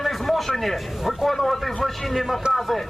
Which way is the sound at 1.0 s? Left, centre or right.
Centre.